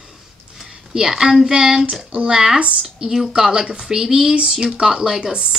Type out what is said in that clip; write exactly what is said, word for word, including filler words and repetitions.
Yeah, and then last, you got like a freebies. You got like a